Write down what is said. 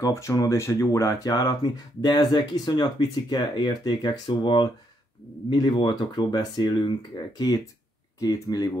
Kapcsolnod és egy órát járatni, de ezek iszonyat picike értékek, szóval millivoltokról beszélünk, két millivolt.